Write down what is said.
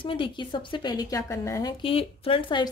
इसमें देखिए सबसे पहले क्या करना है कि फ्रंट साइड।